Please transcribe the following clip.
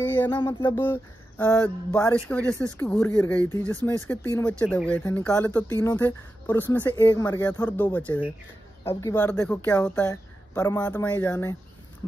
ये है ना, मतलब बारिश की वजह से इसकी घूर गिर गई थी, जिसमें इसके 3 बच्चे दब गए थे। निकाले तो तीनों थे, पर उसमें से एक मर गया था और 2 बचे थे। अब की बार देखो क्या होता है, परमात्मा ही जाने।